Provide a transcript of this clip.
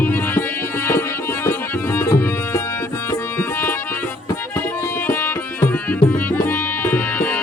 (no speech)